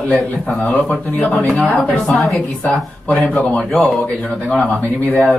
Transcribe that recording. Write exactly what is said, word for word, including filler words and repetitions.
Le, le están dando la oportunidad La también a, a oportunidad, que no saben. personas Que quizás, por ejemplo, como yo, que yo no tengo la más mínima idea de